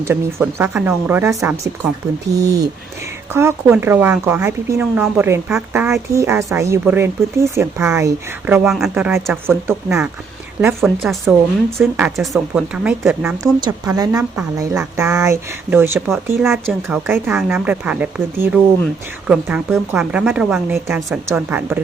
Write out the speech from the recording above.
จะมีฝนฟ้าคะนอง30%ของพื้นที่ ข้อควรระวังขอให้พี่ๆน้องๆบริเวณภาคใต้ที่อาศัยอยู่บริเวณพื้นที่เสี่ยงภัย ระวังอันตรายจากฝนตกหนัก และฝนสะสม ซึ่งอาจจะส่งผลทำให้เกิดน้ำท่วมฉับพลันและน้ำป่าไหลหลากได้ โดยเฉพาะที่ลาดเชิงเขาใกล้ทางน้ำไหลผ่านและพื้นที่รุ่ม รวมทั้งเพิ่มความระมัดระวังในการสัญจรผ่านบริ